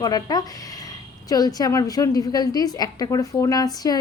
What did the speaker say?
করাটা চলছে আমার ভীষণ ডিফিকাল্টিস। একটা করে ফোন আসছে।